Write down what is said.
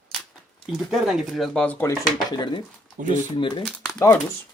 İngiltere'den getireceğiz bazı koleksiyon şeylerini. Ucuz. Filmlerini. Daha ucuz.